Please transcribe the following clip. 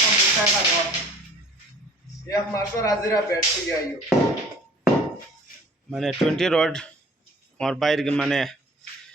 এক মাসের হাজিরা বেট হইয়া আইও। মানে 20 রড আমার বাইরে মানে।